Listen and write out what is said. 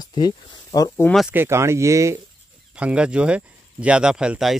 थी और उमस के कारण ये फंगस जो है ज़्यादा फैलता है।